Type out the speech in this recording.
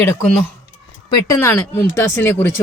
കിടക്കുന്നു. പെട്ടെന്നാണ് മുംതാസിനെ കുറിച്ച്.